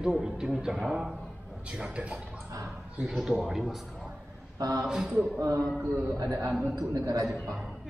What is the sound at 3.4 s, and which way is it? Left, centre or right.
Speech, centre.